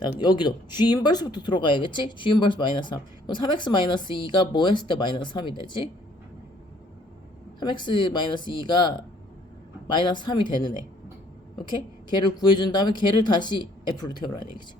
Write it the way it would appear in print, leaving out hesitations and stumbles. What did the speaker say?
여기도 G inverse부터 들어가야겠지? G inverse 마이너스 3. 그럼 3x 마이너스 2가 뭐 했을 때 마이너스 3이 되지? 3x 마이너스 2가 마이너스 3이 되는 애. 오케이? 걔를 구해준 다음에 걔를 다시 F로 태우라는 얘기지.